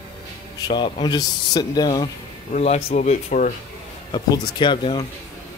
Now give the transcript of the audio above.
Shop. I'm just sitting down, relax a little bit before I pulled this cab down.